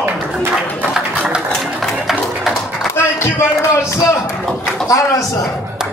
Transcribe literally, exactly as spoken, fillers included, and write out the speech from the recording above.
Thank you very much, sir. All right, sir.